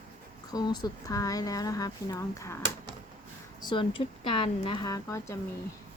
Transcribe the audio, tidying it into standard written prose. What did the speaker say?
โค้งสุดท้ายแล้วนะคะพี่น้องค่ะ ส่วนชุดกันนะคะก็จะมี